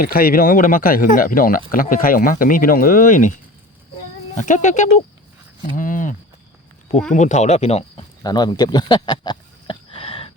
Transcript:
ไข่พี่น้องเอ้ยบ่ได้มาไข่หึงอะพี่น้องน่ะกำลังเป็นไข่ออกมาก็มีพี่น้องเอ้ยนี่ อ่ะเก็บเก็บเก็บลูก ผู้ชุมพลเฒ่าแล้วพี่น้องหลาน้อยมันเก็บอยู่